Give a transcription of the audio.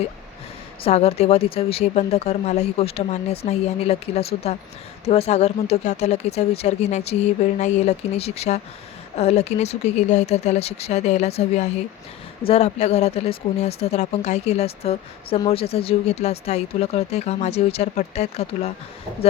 सागर तेव्हा तिचा विषय बंद कर, मला ही गोष्ट मान्यच नाही आणि लकीलासुद्धा. तेव्हा सागर म्हणतो की आता लकीचा विचार घेण्याचीही वेळ नाही आहे. लकीने चुकी केली आहे तर त्याला शिक्षा द्यायलाच हवी आहे. जर आपल्या घरातलेच कोणी असतं तर आपण काय केलं असतं? समोरच्याचा जीव घेतला असता. आई, तुला कळतंय का? माझे विचार पटतायत का तुला? जर